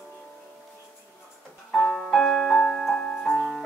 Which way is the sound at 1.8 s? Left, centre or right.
Left.